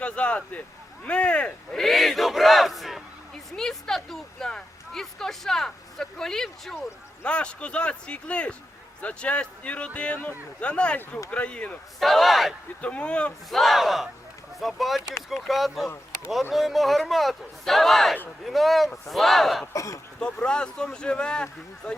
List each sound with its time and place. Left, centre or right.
0.0 s a sound: centre
1.0 s speech: centre
1.8 s battle cry: centre
7.3 s speech: centre
11.9 s speech: centre
12.8 s speech: centre
13.5 s speech: centre
19.7 s speech: left
20.1 s speech: centre